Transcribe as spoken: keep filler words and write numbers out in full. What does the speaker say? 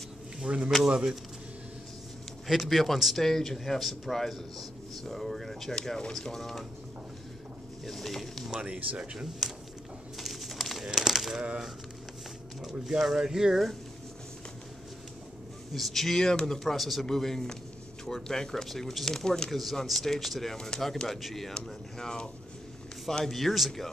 We're in the middle of it. Hate to be up on stage and have surprises. So we're gonna check out what's going on in the money section. And uh, what we've got right here is G M in the process of moving toward bankruptcy, which is important 'cause on stage today I'm gonna talk about G M and how five years ago